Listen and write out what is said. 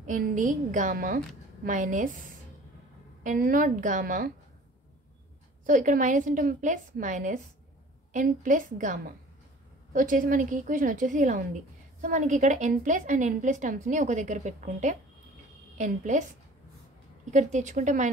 ND gamma minus N naught gamma. So ఇక్కడ minus into plus minus N plus gamma. So వచ్చేసి మనకి equation వచ్చేసి ఇలా ఉంది. సో మనకి ఇక్కడ N plus and N plus టర్మ్స్ని ఒక దగ్గర పెట్టుకుంటే ఎన్ ప్లస్, ఇక్కడ తెచ్చుకుంటే మైనస్.